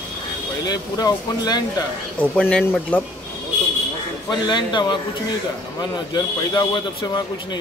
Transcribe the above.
पहले पूरा open land था। ओपन लैंड मतलब? ओपन लैंड था, वहाँ कुछ नहीं था। हमारा जब पैदा हुआ तब से वहाँ कुछ नहीं।